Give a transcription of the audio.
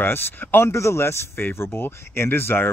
Under the less favorable and desirable.